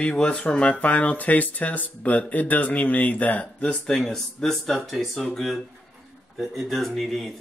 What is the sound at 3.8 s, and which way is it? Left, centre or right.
A man's voice, centre.